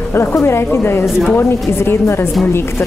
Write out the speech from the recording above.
Lahko bi rekli, da je zbornik izredno raznolik.